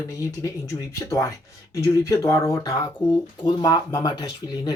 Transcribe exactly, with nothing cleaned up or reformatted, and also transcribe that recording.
နေရင်ဒီနေ့ injury ဖြစ်သွားတယ်။ Injury ဖြစ်သွားတော့ဒါအခုဂိုးသမား Mamardashvili နဲ့